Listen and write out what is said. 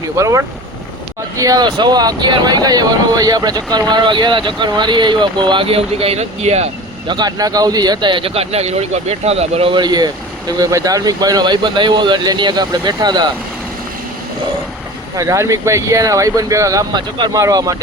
બરોબર. અત્યારે 11:15 વાગ્યા છે, બરોબર છે. આપણે ચક્કર મારવા ગયા હતા, ચક્કર મારી આવ્યા, બહુ આગે સુધી કઈ નથી ગયા, જકાત નાકા સુધી જતા, જકાત નાખી થોડીક વાર બેઠા હતા, બરોબર છે. કેમ કે ભાઈ ધાર્મિક ભાઈનો ભાઈબંધ આવ્યો હતો એટલે એની આગળ આપણે બેઠા હતા. ધાર્મિક ભાઈ ગયા એના ભાઈબંધ ભેગા ગામમાં ચક્કર મારવા માટે.